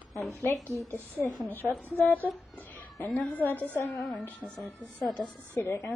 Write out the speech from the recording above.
Hallo Flecki, das ist hier von der schwarzen Seite. Die andere Seite ist eine orangene Seite. So, das ist hier der ganze.